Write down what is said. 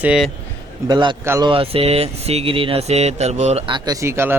Black কালো আছে, sea green আছে, তারপর আকাশি কালার।